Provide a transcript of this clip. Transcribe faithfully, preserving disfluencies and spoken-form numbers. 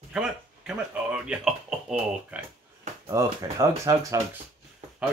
Come on. Come on. Oh, yeah. Oh, okay. Okay. Hugs, hugs, hugs.